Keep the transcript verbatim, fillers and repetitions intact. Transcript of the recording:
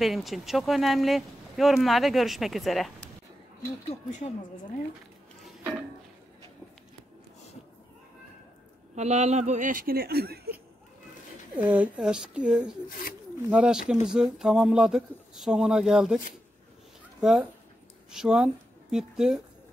Benim için çok önemli. Yorumlarda görüşmek üzere. Yok yok, bir şey olmaz kızına ya. Allah Allah, bu eşkili. Ee, eski nar eşkimizi tamamladık. Sonuna geldik. Ve şu an bitti.